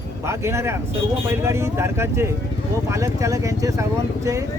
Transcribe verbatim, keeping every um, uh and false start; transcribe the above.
भाग घेणाऱ्या सर्व बैलगाडी धारकांचे व मालक चालक यांचे सर्वांचे.